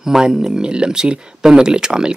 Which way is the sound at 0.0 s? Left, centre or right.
Centre.